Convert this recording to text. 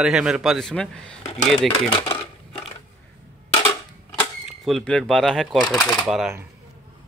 है मेरे पास इसमें। ये देखिए फुल प्लेट 12 है, क्वार्टर प्लेट 12 है।